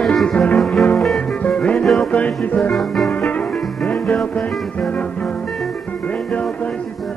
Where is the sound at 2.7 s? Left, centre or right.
Centre.